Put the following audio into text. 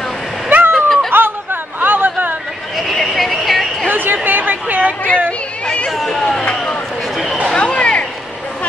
No! All of them! All of them! Your favorite character? Who's your favorite character? Show her.